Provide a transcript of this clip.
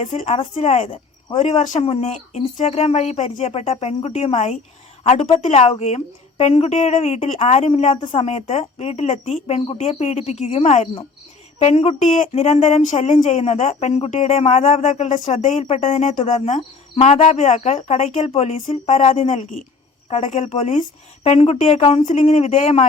കേസിൽ അറസ്റ്റിലായത്. ഒരു വർഷം മുന്നേ ഇൻസ്റ്റാഗ്രാം വഴി പരിചയപ്പെട്ട പെൺകുട്ടിയുമായി അടുപ്പത്തിലാവുകയും പെൺകുട്ടിയുടെ വീട്ടിൽ ആരുമില്ലാത്ത സമയത്ത് വീട്ടിലെത്തി പെൺകുട്ടിയെ പീഡിപ്പിക്കുകയുമായിരുന്നു. പെൺകുട്ടിയെ നിരന്തരം ശല്യം ചെയ്യുന്നത് പെൺകുട്ടിയുടെ മാതാപിതാക്കളുടെ ശ്രദ്ധയിൽപ്പെട്ടതിനെ തുടർന്ന് മാതാപിതാക്കൾ കടയ്ക്കൽ പോലീസിൽ പരാതി നൽകി. കടയ്ക്കൽ പോലീസ് പെൺകുട്ടിയെ കൗൺസിലിംഗിന് വിധേയമാക്കി.